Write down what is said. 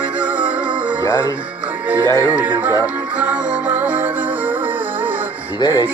Yarın ilahi huzurda bilerek.